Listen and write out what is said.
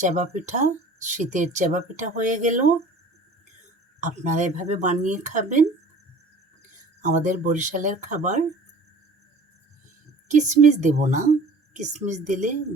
চেবা পিঠা, শীতের চেবা পিঠা হয়ে গেল। আপনারা এভাবে বানিয়ে খাবেন। আমাদের বরিশালের খাবার। কিশমিশ দেব না, কিশমিশ দিলে।